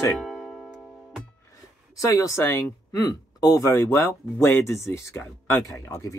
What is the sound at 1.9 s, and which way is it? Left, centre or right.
Speech, left.